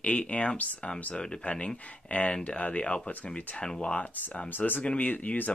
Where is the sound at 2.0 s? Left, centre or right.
Left.